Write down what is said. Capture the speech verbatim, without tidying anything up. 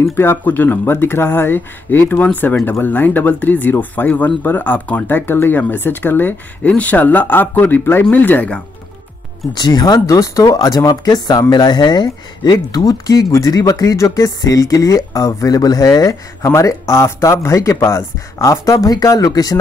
पे आपको जो नंबर दिख रहा है eight one seven double nine double three zero five one पर आप कांटेक्ट कर ले या मैसेज कर ले, इंशाल्लाह आपको रिप्लाई मिल जाएगा। जी हाँ दोस्तों, आज हम आपके सामने लाए हैं एक दूध की गुजरी बकरी जो कि सेल के लिए अवेलेबल है हमारे आफ्ताब भाई के पास। आफ्ताब भाई का लोकेशन।